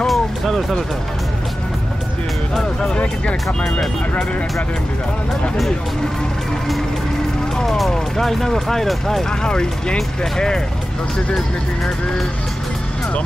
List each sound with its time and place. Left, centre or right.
0.0 s vehicle: centre
7.6 s speech: centre
9.4 s speech: left